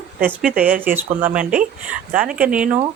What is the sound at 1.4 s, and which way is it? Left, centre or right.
Speech, right.